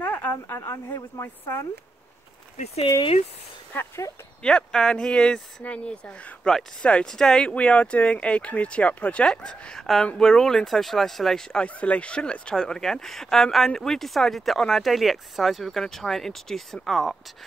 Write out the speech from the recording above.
And I'm here with my son. This is Patrick. Yep, and he is 9 years old. Right, so today we are doing a community art project. We're all in social isolation. Let's try that one again. And we've decided that on our daily exercise we were going to try and introduce some art.